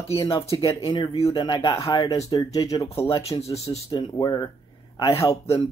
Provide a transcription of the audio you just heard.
Lucky enough to get interviewed, and I got hired as their digital collections assistant, where I helped them